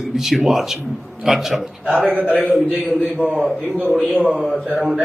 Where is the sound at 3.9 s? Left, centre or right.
Centre.